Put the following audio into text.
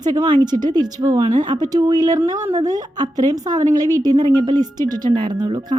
ഒക്കെ വാങ്ങിച്ചിട്ട് തിരിച്ചു പോവാണ്. അപ്പോൾ ടൂ വീലറിന് വന്നത് അത്രയും സാധനങ്ങളെ വീട്ടിൽ നിന്ന് ഇറങ്ങിയപ്പോൾ ലിസ്റ്റ് ഇട്ടിട്ടുണ്ടായിരുന്നുള്ളൂ.